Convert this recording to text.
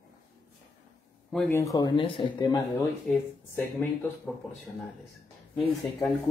Muy bien, jóvenes, el tema de hoy es segmentos proporcionales. Me dice, calcula.